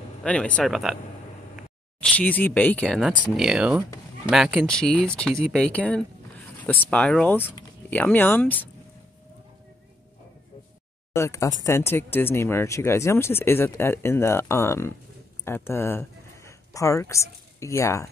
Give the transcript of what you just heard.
Anyway, sorry about that. Cheesy bacon, that's new. Mac and cheese, cheesy bacon. The spirals, yum yums. Look, authentic Disney merch, you guys. You know how much this is at the parks? Yeah.